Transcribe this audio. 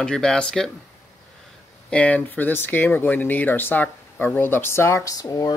Laundry basket. And for this game, we're going to need our rolled up socks or